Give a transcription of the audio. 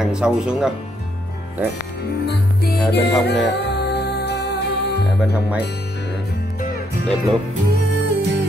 Sâu xuống đâu. Đấy. Hai bên hông nè, hai bên hông máy. Đẹp luôn.